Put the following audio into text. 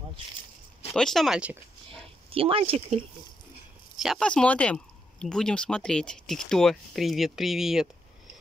Мальчик. Точно мальчик? Ты мальчик? Сейчас посмотрим. Будем смотреть. Ты кто? Привет, привет.